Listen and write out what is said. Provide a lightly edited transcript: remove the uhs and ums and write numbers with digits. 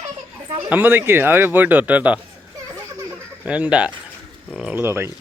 അമ്മ നിൽക്ക്, അവർ പോയിട്ട് വരട്ടെ കേട്ടോ. വേണ്ട, അവള് തുടങ്ങി.